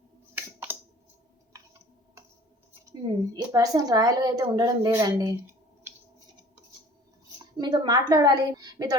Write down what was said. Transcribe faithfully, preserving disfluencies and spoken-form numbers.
ఈ పర్సన్ రాయల్గా అయితే ఉండడం లేదండి. మీతో మాట్లాడాలి, మీతో.